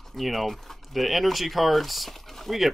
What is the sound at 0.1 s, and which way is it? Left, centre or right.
Speech, centre.